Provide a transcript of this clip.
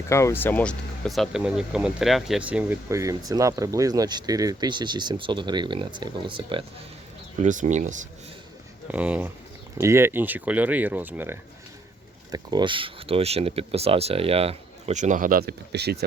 Цікавився, можете писати мені в коментарях, я всім відповім. Ціна приблизно 4700 гривень на цей велосипед. Плюс-мінус. О, є інші кольори і розміри. Також, хто ще не підписався, я хочу нагадати, підпишіться.